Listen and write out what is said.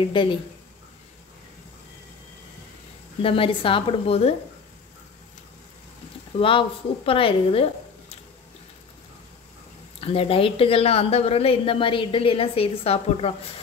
இட்லி இந்த மாதிரி சாப்பிடும்போது வாவ் சூப்பராக இருக்குது. அந்த டயட்டுகள்லாம் வந்த பிறகு இந்த மாதிரி இட்லியெல்லாம் செய்து சாப்பிட்றோம்.